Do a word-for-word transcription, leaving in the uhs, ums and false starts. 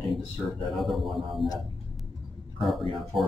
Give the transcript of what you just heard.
To serve that other one on that property on Fourth.